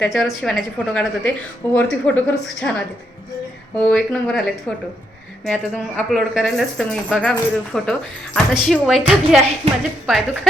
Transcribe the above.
त्याच्यावरच शिवाण्याचे फोटो काढत होते. वरती फोटो खरंच छान आलेत. हो, एक नंबर आलेत फोटो. मी आता अपलोड करेलच, तुम्ही बघा फोटो. आता शिव वैतागली आहे, माझे पाय दुखायला.